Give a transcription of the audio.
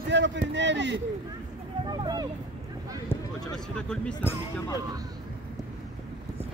0 per i neri. Oh, c'è la sfida col mister, non mi chiamate.